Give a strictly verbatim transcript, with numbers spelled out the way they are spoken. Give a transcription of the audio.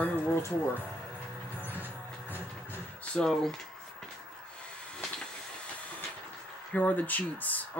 Hero World Tour. So here are the cheats.